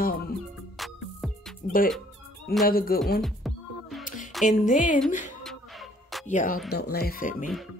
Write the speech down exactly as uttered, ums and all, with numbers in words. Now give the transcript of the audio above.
Um, but another good one. And then, y'all don't laugh at me.